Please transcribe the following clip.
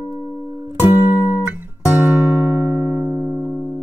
(no speech)